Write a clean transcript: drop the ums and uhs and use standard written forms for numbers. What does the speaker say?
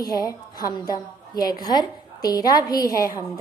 है हमदम, यह घर तेरा भी है हमदम।